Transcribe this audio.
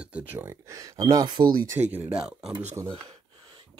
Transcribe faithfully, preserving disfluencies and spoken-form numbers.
The joint. I'm not fully taking it out. I'm just gonna